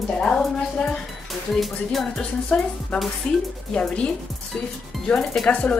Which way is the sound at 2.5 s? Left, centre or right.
Centre.